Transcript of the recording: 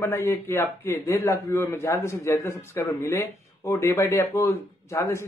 बनाइए कि आपके 1.5 लाख व्यूअर में ज्यादा से ज्यादा सब्सक्राइबर मिले और day by day आपको ज्यादा से।